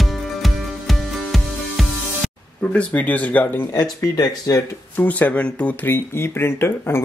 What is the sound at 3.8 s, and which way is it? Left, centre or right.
Speech, left.